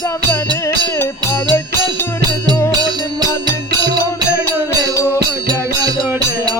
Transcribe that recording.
ಸಂಬನಿ ಪಾದಕ್ಕೆ ಸುರಿದು ನಿಮ್ಮ ಬಿದ್ದು ಬೇಡುವೆವು ಜಗದೊಡೆಯ.